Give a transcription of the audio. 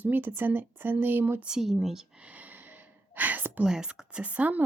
Розумієте, це не емоційний сплеск, це саме.